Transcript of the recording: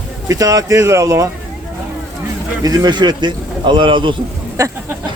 Bir tane Akdeniz var ablama. Bizi meşhur etti. Allah razı olsun.